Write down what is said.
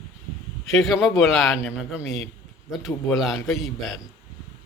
คือคำว่าโบราณเนี่ยมันก็มีวัตถุโบราณก็อีกแบบ